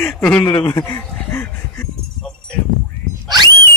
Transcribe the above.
Ngono.